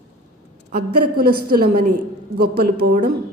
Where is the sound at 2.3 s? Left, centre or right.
Right.